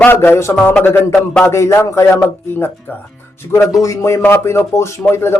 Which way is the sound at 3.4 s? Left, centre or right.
Left.